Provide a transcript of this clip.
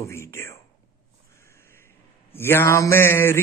Video. Gli americani.